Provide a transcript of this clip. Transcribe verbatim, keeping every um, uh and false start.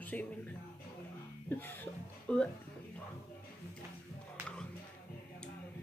Se min.